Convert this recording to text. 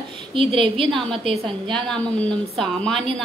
ഈ ദ്രവ്യനാമത്തെ സംജ്ഞാനാമമെന്നും സാമാന്യ